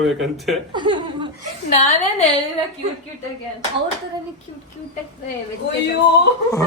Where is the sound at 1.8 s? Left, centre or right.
Centre.